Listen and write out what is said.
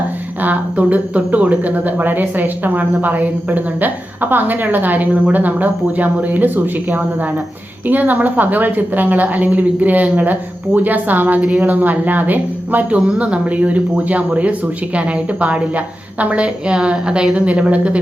തൊട്ട് കൊടുക്കുന്നത് വളരെ ശ്രേഷ്ഠമാണെന്ന് പറയപ്പെടുന്നുണ്ട്. അപ്പോൾ അങ്ങനെയുള്ള കാര്യങ്ങളും കൂടെ നമ്മുടെ പൂജാമുറിയിൽ സൂക്ഷിക്കാവുന്നതാണ്. ഇങ്ങനെ നമ്മൾ ഭഗവത് ചിത്രങ്ങൾ അല്ലെങ്കിൽ വിഗ്രഹങ്ങൾ, പൂജാ സാമഗ്രികളൊന്നും അല്ലാതെ മറ്റൊന്നും നമ്മൾ ഈ ഒരു പൂജാമുറിയിൽ സൂക്ഷിക്കാനായിട്ട് പാടില്ല. നമ്മൾ അതായത് നിലവിളക്ക്.